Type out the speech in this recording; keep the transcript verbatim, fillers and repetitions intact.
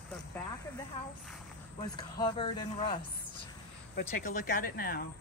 The back of the house was covered in rust, but take a look at it now.